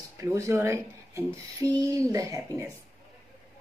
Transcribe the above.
Close your eyes and feel the happiness.